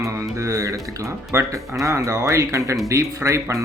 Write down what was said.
நம்ம வந்து எடுத்துக்கலாம். பட் ஆனால் அந்த oil content deep fry பண்ண.